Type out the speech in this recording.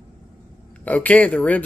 Okay, the ribs